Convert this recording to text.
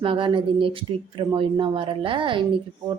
Mahanadi next week promo இன்னும் வரலை. இன்றைக்கி.